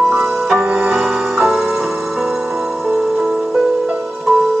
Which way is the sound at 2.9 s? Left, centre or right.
Centre.